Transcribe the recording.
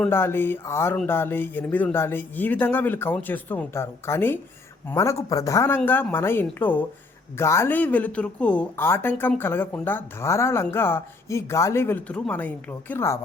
ఉండాలి, 6 ఉండాలి, 8 ఉండాలి, ఈ విధంగా వీళ్ళు కౌంట్ చేస్తూ ఉంటారు. కానీ మనకు ప్రధానంగా మన ఇంట్లో గాలి వెలుతురుకు ఆటంకం కలగకుండా ధారాళంగా ఈ గాలి వెలుతురు మన ఇంట్లోకి రావాలి.